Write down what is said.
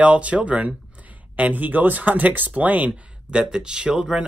All children? And he goes on to explain that the children